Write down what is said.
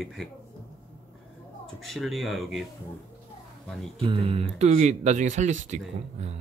백 쪽 실리아 여기 또 많이 있기 때문에 또 여기 나중에 살릴 수도 있고. 네.